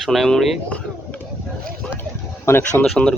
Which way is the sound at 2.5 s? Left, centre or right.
Left.